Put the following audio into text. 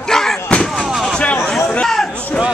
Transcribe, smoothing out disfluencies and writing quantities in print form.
Challenge you for that.